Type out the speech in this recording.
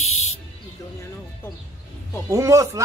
E done ya now. Come. Come. O moço,